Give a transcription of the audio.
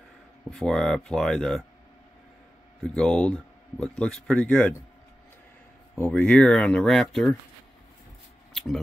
before I apply the gold, but looks pretty good. Over here on the Raptor, I've been